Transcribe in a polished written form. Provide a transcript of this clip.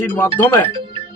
মাধ্যমে।